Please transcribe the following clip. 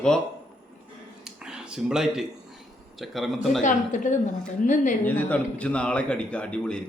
അപ്പോൾ സിമ്പിളായിട്ട് ചക്കരമത്തം ഉണ്ടാക്കി. തണുത്തിട്ട് തിന്നണം കേട്ടോ. ഇന്ന്. ഇനി ഇത് തണുപ്പിച്ച് നാളെ കടിക്കുക, അടിപൊളിയായിരിക്കും.